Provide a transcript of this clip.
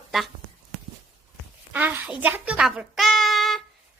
아, 이제 학교 가볼까?